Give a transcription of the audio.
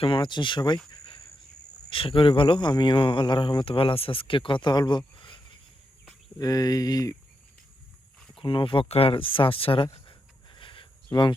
কেমন আছেন সবাই? আশা করি ভালো। আমিও আল্লাহর রহমতে ভালো আছি। আজকে কথা বলবো এই কোনো প্রকার চার্জ ছাড়া এবং।